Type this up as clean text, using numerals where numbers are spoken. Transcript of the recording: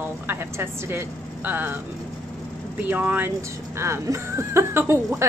I have tested it beyond what